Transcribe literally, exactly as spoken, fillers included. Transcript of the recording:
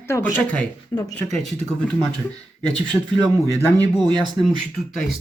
Dobrze. Poczekaj, Dobrze. Czekaj, ci tylko wytłumaczę. Ja ci przed chwilą mówię, dla mnie było jasne, musi tutaj.